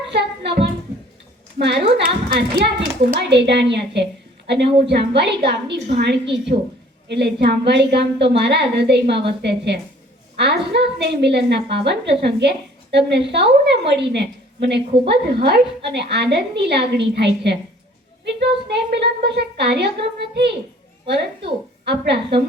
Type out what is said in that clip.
સત નમન. મારું નામ આધ્યા કુમાર ડેડાણિયા છે અને હું જામવાડી ગામની ભાણકી છું, એટલે જામવાડી ગામ તો મારા હૃદયમાં વસે છે. આજના સ્નેહ મિલનના પાવન પ્રસંગે તમને સૌને મળીને મને ખૂબ જ હર્ષ અને આનંદની લાગણી થાય છે. મિત્રો, સ્નેહ મિલન બસ એક કાર્યક્રમ નથી, પરંતુ આપણા